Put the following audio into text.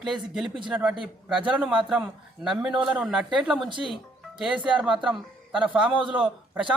ఓట్లేసి గెలిపించినటువంటి ప్రజలను మాత్రం నమ్మినోళ్లను నట్టేట్ల ముంచి కేసీఆర్ మాత్రం తన ఫామ్ హౌస్లో.